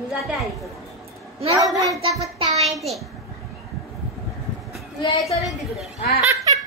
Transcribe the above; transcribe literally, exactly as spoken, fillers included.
मी जाते आईकडे. मला घरचा पत्ता माहिती. तू यायचं नाही तिकडे. हा.